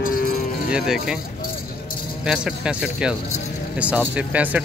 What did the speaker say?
ये देखें 65-65 के हिसाब से 65।